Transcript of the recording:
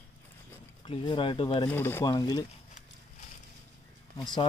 ക്ലിയറായിട്ട് വരഞ്ഞു കൊടുക്കുവാണെങ്കിൽ മസാല.